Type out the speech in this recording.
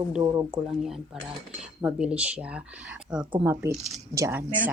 Durog ko lang yan para mabilis siya kumapit dyan sa.